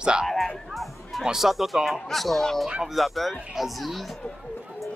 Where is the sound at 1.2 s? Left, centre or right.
Centre.